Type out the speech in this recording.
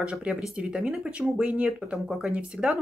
Также приобрести витамины, почему бы и нет, потому как они всегда